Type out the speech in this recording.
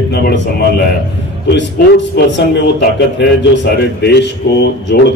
इतना बड़ा सम्मान लाया। तो स्पोर्ट्स पर्सन में वो ताकत है जो सारे देश को जोड़।